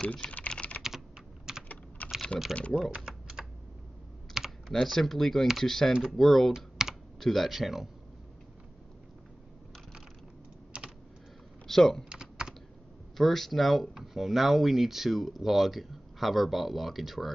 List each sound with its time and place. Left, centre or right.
0.0 s speech: left
0.5 s typing: left
0.8 s computer keyboard: centre
2.0 s typing: left
2.9 s typing: centre
4.3 s speech: centre
6.5 s computer keyboard: centre
7.2 s speech: centre
11.6 s speech: centre
12.0 s typing: centre
13.2 s speech: centre